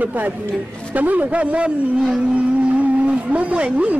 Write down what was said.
Epa bino namoni lokola mwa mouvement mwa ya nini.